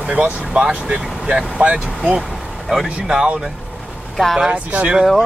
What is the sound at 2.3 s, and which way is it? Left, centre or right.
Vehicle, centre.